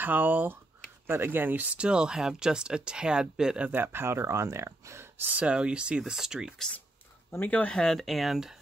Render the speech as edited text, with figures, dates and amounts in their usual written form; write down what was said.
Towel, but again, you still have just a tad bit of that powder on there. So you see the streaks. Let me go ahead and